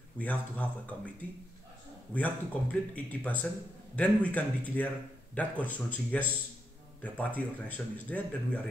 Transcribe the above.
We have to have a committee. We have to complete 80%. Then we can declare that constituency, yes, the party organization is there, then we are